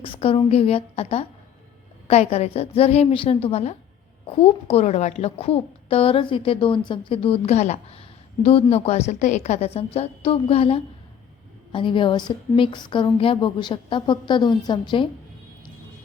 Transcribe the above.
Mix करून घेऊयात. आता काय करायचं, जर हे मिश्रण तुम्हाला खूप कोरडं वाटलं खूप, तरच इथे 2 चमचे दूध घाला. दूध नको असेल तर एखादा चमचा तूप घाला आणि व्यवस्थित मिक्स करून घ्या. बघू शकता फक्त 2 चमचे.